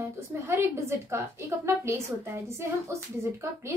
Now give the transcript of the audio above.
तो उसमें हर एक डिजिट का एक अपना प्लेस होता है जिसे हम उस डिजिट का प्लेस।